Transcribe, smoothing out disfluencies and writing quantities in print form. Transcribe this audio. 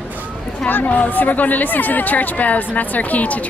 The town hall. So we're going to listen to the church bells, and that's our key to